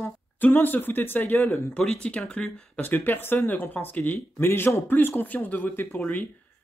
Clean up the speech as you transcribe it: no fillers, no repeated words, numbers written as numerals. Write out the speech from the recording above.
Tout le monde se foutait de sa gueule, politique inclus, parce que personne ne comprend ce qu'il dit. Mais les gens ont plus confiance de voter pour lui.